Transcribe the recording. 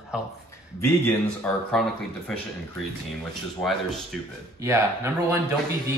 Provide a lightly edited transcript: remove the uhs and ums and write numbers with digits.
Health. Vegans are chronically deficient in creatine, which is why they're stupid. Yeah, number one, don't be vegan.